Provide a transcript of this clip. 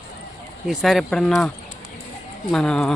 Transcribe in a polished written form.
ఈసారి ఎప్పుడన్నా మన